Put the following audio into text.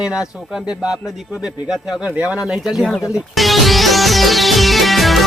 આ છોકરા બે બાપનો દીકરો બે ભેગા થયા વગર રહેવાના નહીં. જલ્દી હાલો, જલ્દી.